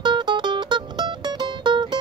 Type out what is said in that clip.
(no speech)